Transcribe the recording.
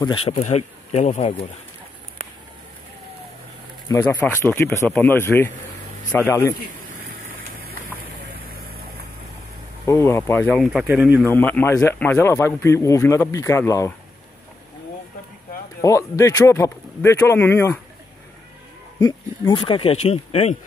Vou deixar pra ela vai agora. Nós afastou aqui, pessoal, pra nós ver essa galinha. Ô, rapaz, ela não tá querendo ir não, mas ela vai com o ovinho lá tá picado lá, ó. O ovo tá picado. Ó, deixou, papai, deixou lá no ninho, ó. Vamos ficar quietinho, hein?